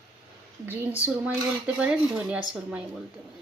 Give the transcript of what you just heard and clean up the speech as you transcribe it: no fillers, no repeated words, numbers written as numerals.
Green সুরমাই বলতে পারেন, ধনিয়া সুরমাই বলতে পারেন।